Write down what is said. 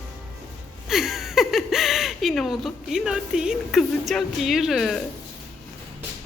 İn oğlum, in hadi in, kızacak, yürü.